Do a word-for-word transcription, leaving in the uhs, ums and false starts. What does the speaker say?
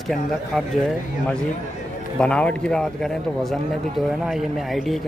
के अंदर आप जो है मज़ीद बनावट की बात करें तो वज़न में भी तो है ना, ये मैं आईडीए के।